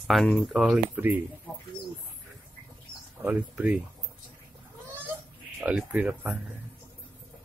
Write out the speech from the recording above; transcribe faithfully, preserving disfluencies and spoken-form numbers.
Pan kolibri. Kolibri. Kolibri lepas.